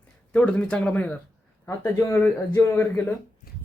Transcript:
तेवढं तुम्ही चांगला बनवणार. आता जेवण वगैरे केलं.